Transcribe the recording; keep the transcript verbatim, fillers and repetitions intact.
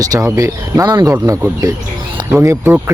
চেষ্টা হবে, নানান ঘটনা ঘটবে এবং এই প্রক্রিয়া।